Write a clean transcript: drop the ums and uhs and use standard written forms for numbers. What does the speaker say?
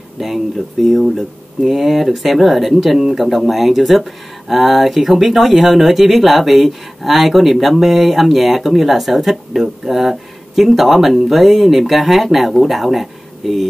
Đang lượt view, lượt nghe, được xem rất là đỉnh trên cộng đồng mạng YouTube. Khi không biết nói gì hơn nữa, chỉ biết là vị ai có niềm đam mê âm nhạc cũng như là sở thích được chứng tỏ mình với niềm ca hát nè, vũ đạo nè, thì.